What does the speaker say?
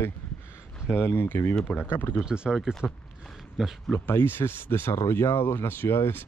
Sea de alguien que vive por acá, porque usted sabe que los países desarrollados, las ciudades